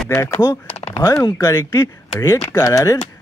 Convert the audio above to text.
দেখো, ভয়ঙ্কর একটি রেড কালারের।